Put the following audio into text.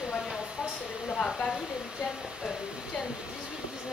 Qui aura lieu en France se déroulera à Paris les week-ends du 18, 19.